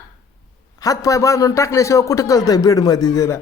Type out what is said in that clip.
हातपाय बांधून टाकल्याशिवाय कुठं कळतंय बेडमध्ये तिला.